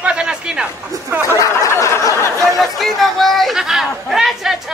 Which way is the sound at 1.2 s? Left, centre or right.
Left.